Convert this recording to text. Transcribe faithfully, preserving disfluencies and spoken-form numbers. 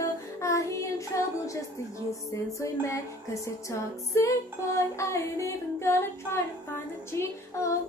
I in trouble just the years since we met. 'Cause you're toxic, boy, I ain't even gonna try to find the G O.